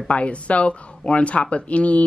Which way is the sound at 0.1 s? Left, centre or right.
Left.